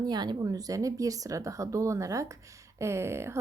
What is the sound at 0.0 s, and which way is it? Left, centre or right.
Speech, centre.